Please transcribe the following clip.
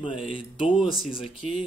Doces aqui.